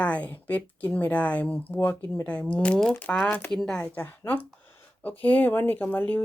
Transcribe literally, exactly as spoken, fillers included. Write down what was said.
เป็ดกินไม่ได้วัวกินไม่ได้หมูปลากินได้จ้ะเนาะ โอเค วันนี้ก็มารี